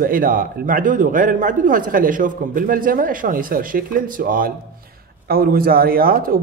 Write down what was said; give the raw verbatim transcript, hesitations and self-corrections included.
إلى المعدود وغير المعدود. وهسه خلي اشوفكم بالملزمه شلون يصير شكل السؤال أو الوزاريات.